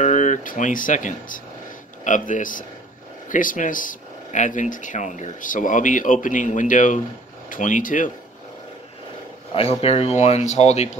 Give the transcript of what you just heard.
22nd of this Christmas Advent calendar. So I'll be opening window 22. I hope everyone's holiday